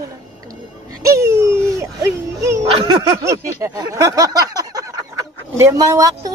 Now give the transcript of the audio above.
Ndeqman waktu.